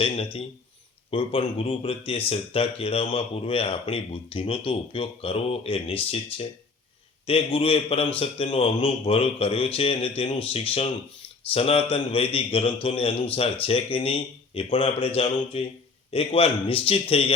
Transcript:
નથી. કોઈ પણ ગુરુ પ્રત્યે શ્રદ્ધા કેળવવા પૂર્વે આપણી બુદ્ધિનો તો ઉપયોગ કરવો એ નિશ્ચિત છે. તે ગુરુએ પરમ સત્યનો અનુભવ કર્યો છે અને તેનું શિક્ષણ સનાતન વૈદિક ગ્રંથોને અનુસાર છે કે નહીં એ પણ આપણે જાણવું જોઈએ. એકવાર નિશ્ચિત થઈ ગયા.